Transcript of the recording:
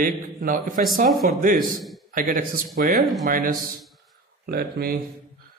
Now if I solve for this, I get x square minus, let me